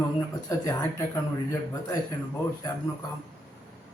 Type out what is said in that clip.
અમને 50થી 60%નું રિઝલ્ટ બતાવે છે અને બહુ સાહેબનું કામ.